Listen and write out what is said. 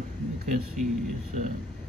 You can see it's.